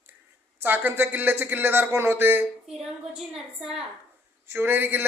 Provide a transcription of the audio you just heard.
चाकणच्या किल्ल्याचे किल्लेदार कोण होते? फिरंगोजी नरसाळा. शिवनेरी किल्ल्याचे.